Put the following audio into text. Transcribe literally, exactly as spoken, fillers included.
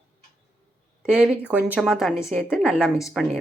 தேவைக்கு கொஞ்சமாக தண்ணி சேர்த்து நல்லா மிக்ஸ் பண்ணிடலாம்.